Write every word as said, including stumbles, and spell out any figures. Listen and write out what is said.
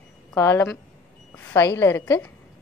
காலம் ஃபைவ்ல இருக்குது.